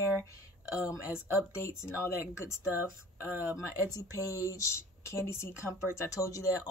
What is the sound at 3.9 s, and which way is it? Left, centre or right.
Speech, left.